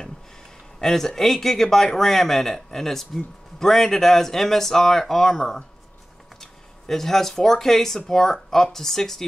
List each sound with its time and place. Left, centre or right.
0.7 s a man's voice: centre